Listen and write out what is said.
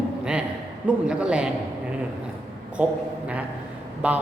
นะนุ่มแล้วก็แรง ครบนะฮะเบา